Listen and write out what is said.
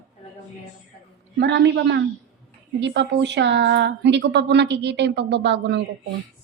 Talagang meron pa din. Marami pa, ma'am. Hindi pa po siya, hindi ko pa po nakikita yung pagbabago ng kuko.